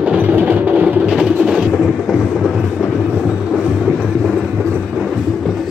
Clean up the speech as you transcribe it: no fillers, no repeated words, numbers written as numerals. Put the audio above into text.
(no speech)